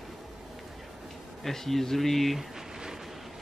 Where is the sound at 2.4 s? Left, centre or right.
Centre.